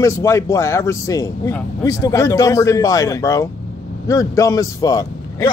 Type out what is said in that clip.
Dumbest white boy I ever seen. We still got. You're dumber than Biden, bro. You're dumb as fuck. You're